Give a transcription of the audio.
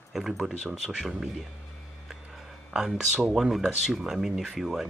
Everybody's on social media. And so one would assume, I mean, if you are